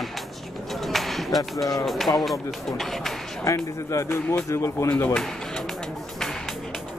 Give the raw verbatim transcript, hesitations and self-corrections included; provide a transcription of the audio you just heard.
That's the power of this phone, and this is the most durable phone in the world.